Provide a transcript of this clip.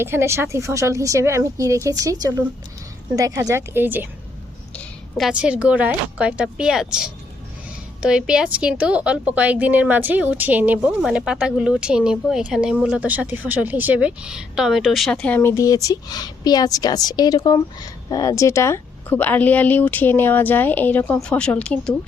এখানে সাথী ফসল হিসেবে আমি কি রেখেছি চলুন দেখা যাক। এই যে গাছের গোড়ায় কয়েকটা পেঁয়াজ, তো এই পেঁয়াজ কিন্তু অল্প কয়েকদিনের মাঝেই উঠিয়ে নেব, মানে পাতাগুলো উঠিয়ে নেব। এখানে মূলত সাথী ফসল হিসেবে টমেটোর সাথে আমি দিয়েছি পেঁয়াজ গাছ। এইরকম যেটা খুব আর্লি আর্লি উঠিয়ে নেওয়া যায় এইরকম ফসল কিন্তু।